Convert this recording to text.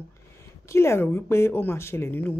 Kí lẹ rò wípé ó máa ṣẹlẹ̀ nínú?